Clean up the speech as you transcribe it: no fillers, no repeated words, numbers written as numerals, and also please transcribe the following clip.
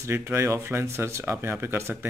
Retry offline search आप यहाँ पे कर सकते हैं।